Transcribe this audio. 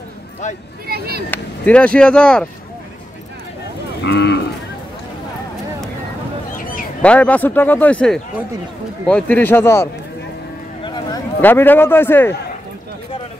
83,000। ভাই বাছুরটা কত হয়েছে? 35,000। গাভীটা কত হয়েছে?